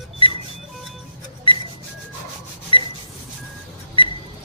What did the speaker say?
(no speech)